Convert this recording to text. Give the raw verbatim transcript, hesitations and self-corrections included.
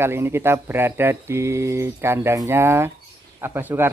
Kali ini kita berada di kandangnya Abah Sukar.